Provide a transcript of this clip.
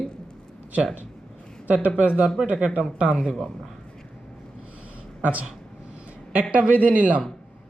4, চারটা প্যাচ দেওয়ার পর এটাকে একটা টান দেবো আমরা। আচ্ছা, একটা বেঁধে নিলাম।